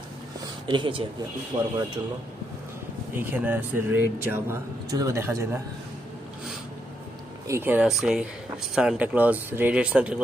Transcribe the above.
রেখেছি আর কি এখন বড় করার জন্য। এইখানে আছে রেড জাভা, যদি বা দেখা যায় না। এইখানে আছে Santa Claus, red Santa.